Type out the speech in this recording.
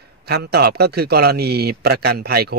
คำตอบก็คือกรณีประกันภัยโค